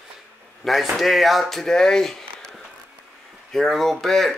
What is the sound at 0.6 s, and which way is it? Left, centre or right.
Speech, centre.